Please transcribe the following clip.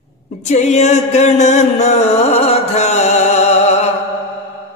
Jaya Gananatha.